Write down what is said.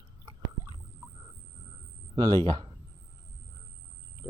นั่นอะไรอีกอะ